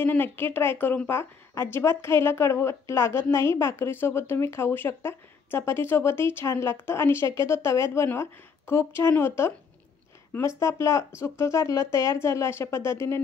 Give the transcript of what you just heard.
नक्की ट्राय करून पहा. अजिबात खायला कडवट लागत नाही. भाकरीसोबत तुम्ही खाऊ शकता, चपातीसोबतही छान लागतं आणि शक्यतो तव्यात बनवा, खूप छान होतं. मस्त आपला सुकं कारलं तयार झालं अशा पद्धतीने.